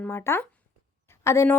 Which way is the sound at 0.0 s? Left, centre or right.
Left.